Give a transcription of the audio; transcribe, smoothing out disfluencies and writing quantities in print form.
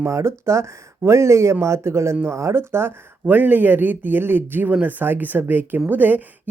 ಮಾಡುತ್ತಾ, ಒಳ್ಳೆಯ ಮಾತುಗಳನ್ನು ಆಡುತ್ತಾ, ಒಳ್ಳೆಯ ರೀತಿಯಲ್ಲಿ ಜೀವನ ಸಾಗಿಸಬೇಕೆಂಬುದೇ.